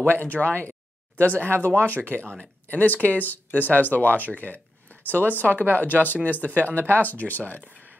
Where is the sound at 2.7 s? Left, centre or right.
Left.